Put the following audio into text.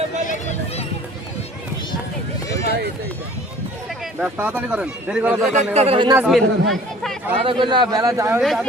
ব্যাস, তাড়াতাড়ি করেন, দেরি করার দরকার নেই। নাজমিন। বেলা।